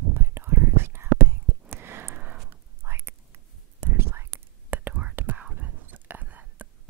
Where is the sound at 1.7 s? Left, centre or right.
Right.